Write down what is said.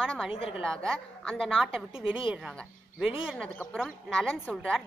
மனிதர்களாக அந்த நாட்டை விட்டு வெளியேறாங்க. வெளியேறினதுக்கு அப்புறம் நளன் சொல்றார்,